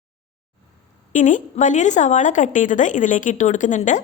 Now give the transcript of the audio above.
ഇനി വലിയൊരു സവാള കട്ട് ചെയ്തത് ഇതിലേക്ക് ഇട്ട് കൊടുക്കുന്നുണ്ട്.